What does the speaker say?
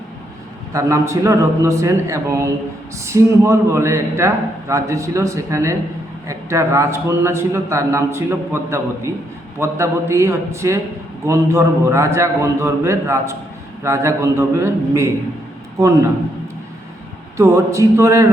তার নাম ছিল রত্নসেন। এবং সিংহল বলে একটা রাজ্য ছিল, সেখানে একটা রাজকন্যা ছিল, তার নাম ছিল পদ্মাবতী। পদ্মাবতী হচ্ছে গন্ধর্ব, রাজা গন্ধর্বের মেয়ে, কন্যা। তো চিতোরের।